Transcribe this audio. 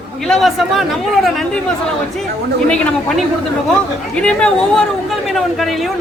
இலவசமாக நம்மளோட நன்றி மசாலா வச்சு இன்னைக்கு நம்ம பண்ணி கொடுத்துருக்கோம். இனிமேல் ஒவ்வொரு உங்கள் மீனவன் கடையிலையும்.